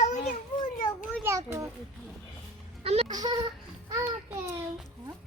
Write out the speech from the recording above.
আমাকে।